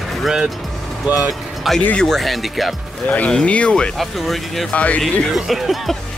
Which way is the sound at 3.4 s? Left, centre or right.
Left.